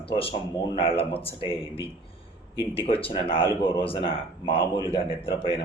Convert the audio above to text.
సంతోషం మూన్నాళ్ల ముచ్చటే అయింది. ఇంటికొచ్చిన నాలుగో రోజున మామూలుగా నిద్రపోయిన.